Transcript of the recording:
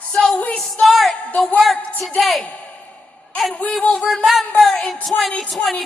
So we start the work today, and we will remember in 2020.